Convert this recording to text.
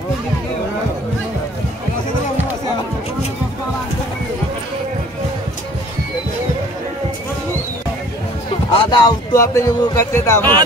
ᱟᱫᱟ ᱩᱛᱩ ᱟᱛᱮ ᱧᱩ ᱠᱟᱛᱮ ᱫᱟ᱾